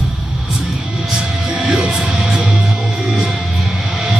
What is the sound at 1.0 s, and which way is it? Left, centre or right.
Music, centre.